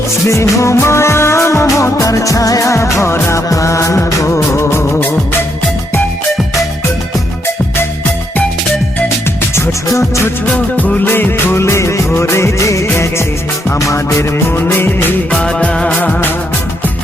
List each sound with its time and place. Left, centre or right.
0.3 s music: left
3.5 s music of bollywood: left
9.6 s music: left
10.5 s music: left
11.0 s music of bollywood: left
13.7 s music: left
14.5 s music: left
15.3 s music: centre